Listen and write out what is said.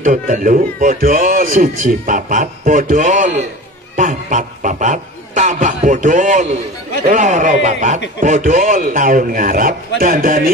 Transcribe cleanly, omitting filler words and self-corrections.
3 Bodol. 1 4 Bodol. 4 4 Tambah bodol. 2 4 Bodol. Tahun ngarep. Dandani.